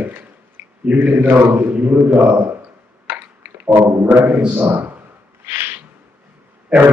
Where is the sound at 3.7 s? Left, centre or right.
Right.